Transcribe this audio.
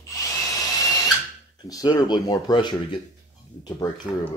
Considerably more pressure to get to break through, but.